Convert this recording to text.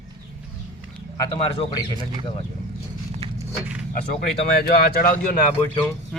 આ તમારી ચોકડી છે, નજીક આવવા દો. આ ચોકડી તમે જો આ ચડાવી દો ને આ બોટું.